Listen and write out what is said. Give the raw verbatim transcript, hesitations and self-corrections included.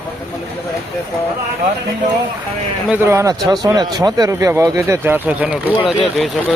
મિત્રો, આના છસો ને છોતેર રૂપિયા ભાવ થયો છે. ચારસો છન્નું ટુકડા છે, જોઈ શકો.